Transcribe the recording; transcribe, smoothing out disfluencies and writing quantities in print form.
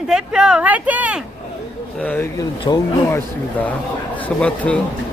대표 화이팅! 자, 여기는 정동화 씨입니다. 스마트.